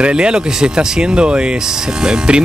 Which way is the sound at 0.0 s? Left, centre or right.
Centre.